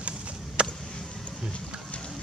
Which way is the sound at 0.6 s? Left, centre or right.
Right.